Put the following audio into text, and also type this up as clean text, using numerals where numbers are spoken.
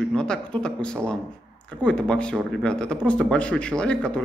Ну а так, кто такой Саламов? Какой это боксер, ребята? Это просто большой человек, который